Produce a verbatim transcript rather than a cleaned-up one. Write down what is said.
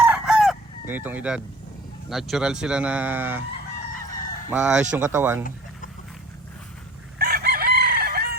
Ganitong edad. Natural sila na maayos yung katawan.